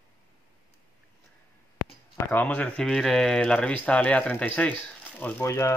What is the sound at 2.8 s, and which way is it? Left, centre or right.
Speech, centre.